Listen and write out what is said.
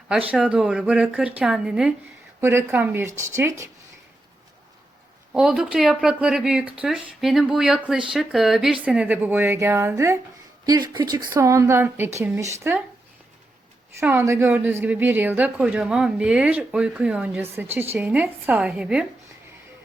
Aşağı doğru bırakır, kendini bırakan bir çiçek. Oldukça yaprakları büyüktür. Benim bu yaklaşık bir senede bu boya geldi. Bir küçük soğandan ekilmişti. Şu anda gördüğünüz gibi bir yılda kocaman bir uyku yoncası çiçeğine sahibim.